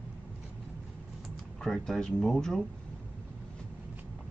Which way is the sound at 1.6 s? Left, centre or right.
Centre.